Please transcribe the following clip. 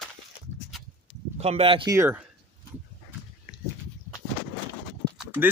Come back here.